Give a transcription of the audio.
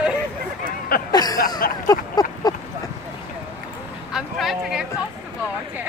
I'm trying to get comfortable, okay?